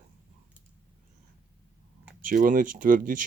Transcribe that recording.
Чи вони тверді, чи